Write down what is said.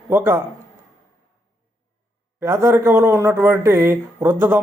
ఒక పేదరికంలో ఉన్నటువంటి వృద్ధ.